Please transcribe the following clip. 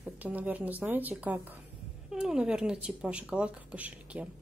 Это, наверное, знаете, как, ну, наверное, типа шоколадка в кошельке.